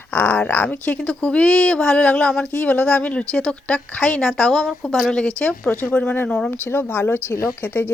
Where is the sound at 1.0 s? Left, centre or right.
Centre.